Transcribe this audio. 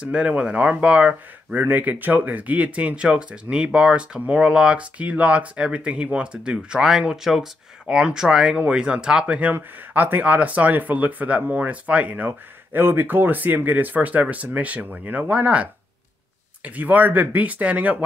Submit him with an armbar, rear naked choke, there's guillotine chokes, there's knee bars, Kimura locks, key locks, everything he wants to do. Triangle chokes, arm triangle where he's on top of him. I think Adesanya will look for that more in his fight, you know. It would be cool to see him get his first ever submission win, you know. Why not? If you've already been beat standing up,